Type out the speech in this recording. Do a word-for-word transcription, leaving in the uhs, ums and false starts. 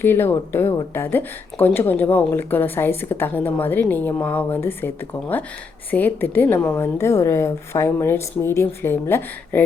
கீழே ஒட்டவே ஒட்டாது. கொஞ்சம் கொஞ்சமாக உங்களுக்கு ஒரு சைஸுக்கு தகுந்த மாதிரி நீங்கள் மாவு வந்து சேர்த்துக்கோங்க. சேர்த்துட்டு நம்ம வந்து ஒரு five minutes medium ஃப்ளேமில்.